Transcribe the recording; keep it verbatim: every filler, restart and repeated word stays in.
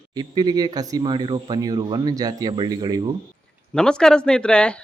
ಹಿಪ್ಪಲಿಗೆ ಕಸಿ ಮಾಡಿರೋ ಪನ್ನಿಯೂರು ಒನ್ ಜಾತಿಯ ಬಳ್ಳಿಗಳಿವು. ನಮಸ್ಕಾರ ಸ್ನೇಹಿತರೆ.